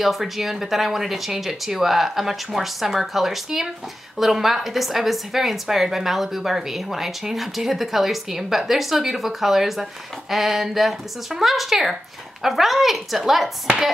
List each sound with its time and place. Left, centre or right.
0.0 s a woman's voice: centre